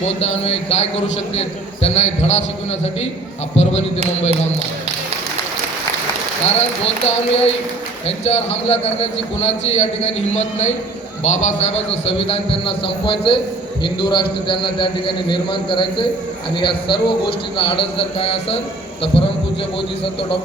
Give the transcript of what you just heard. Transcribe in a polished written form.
बौद्ध अनुयायी काय करू शकते, त्यांना एक धडा शिकवण्यासाठी हा परभणी ते मुंबई लॉंग मार्च. कारण बौद्ध अनुयायी यांच्यावर हमला करण्याची कुणाची या ठिकाणी हिंमत नाही. बाबासाहेबांचं संविधान त्यांना संपवायचंय, हिंदू राष्ट्र त्यांना त्या ठिकाणी निर्माण करायचंय आणि या सर्व गोष्टींना आडस जर काय असेल तर परमपूज्य बोधिसत्व डॉक्टर.